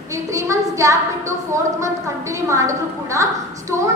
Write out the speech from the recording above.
ನೀವು 3 months gap ಬಿಟ್ಟು fourth month continue ಮಾಡಿದ್ರು ಕೂಡ ಸ್ಟೋನ್.